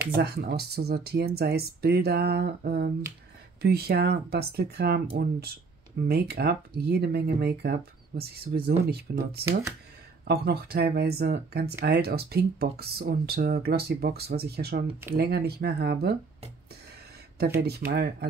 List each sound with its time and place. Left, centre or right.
0.1 s speech: right
17.6 s speech: right